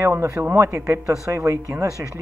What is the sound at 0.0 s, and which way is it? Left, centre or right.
Speech, right.